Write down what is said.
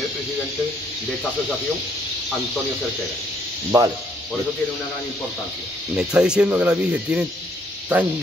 El presidente de esta asociación, Antonio Cerquera. Vale. Por eso tiene una gran importancia. Me está diciendo que la Virgen tiene tan